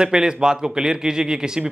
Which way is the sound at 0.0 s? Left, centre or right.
Right.